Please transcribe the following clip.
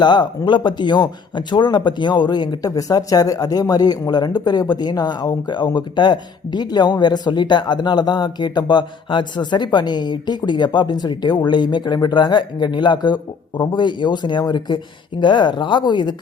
உங்களை பற்றியும் சோழனை பற்றியும் அவர் என்கிட்ட விசாரிச்சார். அதே மாதிரி உங்களை ரெண்டு பேரையும் பற்றியும் நான் அவங்கக்கிட்ட டீட்டெயிலாகவும் வேற சொல்லிட்டேன். அதனால தான் கேட்டேன்ப்பா. சரிப்பா, நீ டீ குடிக்கிறியாப்பா அப்படின்னு சொல்லிட்டு உள்ளேயுமே கிளம்பிடுறாங்க. இங்கே நிலாக்கு ரொம்பவே யோசனையாகவும் இருக்குது. இங்கே ராகவ் எதுக்கு